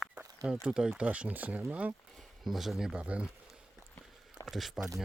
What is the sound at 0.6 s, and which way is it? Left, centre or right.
Speech, centre.